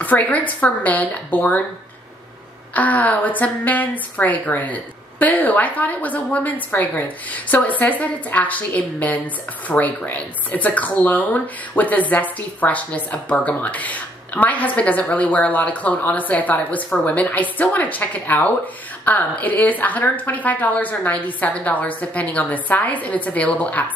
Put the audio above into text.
Fragrance for men born. Oh, it's a men's fragrance. Boo, I thought it was a woman's fragrance. So it says that it's actually a men's fragrance. It's a cologne with the zesty freshness of bergamot. My husband doesn't really wear a lot of cologne. Honestly, I thought it was for women. I still want to check it out. It is $125 or $97 depending on the size, and it's available at